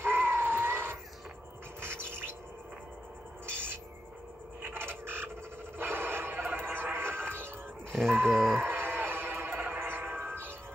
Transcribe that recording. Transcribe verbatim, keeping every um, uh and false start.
And, uh,